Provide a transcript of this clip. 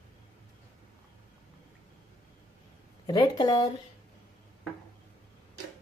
Red color.